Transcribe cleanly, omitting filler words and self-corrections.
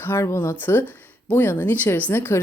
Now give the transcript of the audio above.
Karbonatı boyanın içerisine.